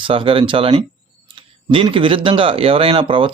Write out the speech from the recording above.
సహకరించాలని, దీనికి విరుద్ధంగా ఎవరైనా